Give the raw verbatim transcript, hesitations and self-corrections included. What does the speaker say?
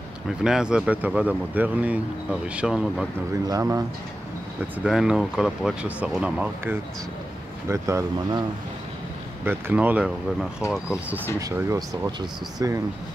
המבנה הזה, בית הבד המודרני הראשון, עוד מעט נבין למה. לצדנו כל הפרויקט של שרונה מרקט, בית האלמנה, בית קנולר, ומאחורה כל סוסים שהיו, עשרות של סוסים.